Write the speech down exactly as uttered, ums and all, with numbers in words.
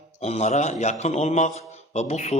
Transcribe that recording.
Onlara yakın olmak ve bu.